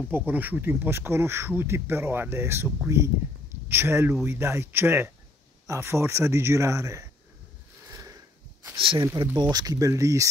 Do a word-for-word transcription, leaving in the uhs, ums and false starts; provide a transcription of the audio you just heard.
Un po' conosciuti, un po' sconosciuti, però adesso qui c'è lui, dai, c'è, a forza di girare. Sempre boschi bellissimi.